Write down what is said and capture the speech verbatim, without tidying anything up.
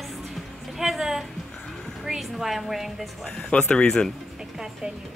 It has a reason why I'm wearing this one. What's the reason? I can't tell you.